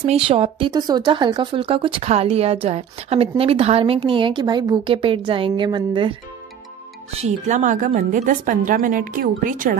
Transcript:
में शॉप थी तो सोचा हल्का फुल्का कुछ खा लिया जाए। हम इतने भी धार्मिक नहीं है कि भाई भूखे पेट जाएंगे मंदिर। शीतला माँ का मंदिर 10-15 मिनट की ऊपरी चढ़ाई।